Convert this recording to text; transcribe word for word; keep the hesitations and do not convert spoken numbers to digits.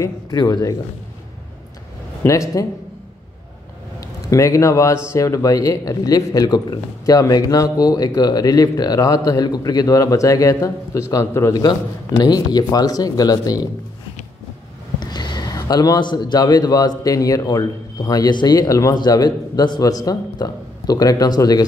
True हो जाएगा। Next है, Meghna was saved by a relief helicopter. क्या मेघना को एक रिलीफ राहत हेलीकॉप्टर के द्वारा बचाया गया था? तो इसका आंसर हो जाएगा नहीं, ये फॉल्स है, गलत नहीं है। Almas Javed was ten year old, तो हाँ ये सही है, अलमास जावेद दस वर्ष का था, तो करेक्ट आंसर हो जाएगा।